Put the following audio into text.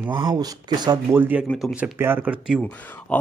वहाँ उसके साथ बोल दिया कि मैं तुमसे प्यार करती हूँ।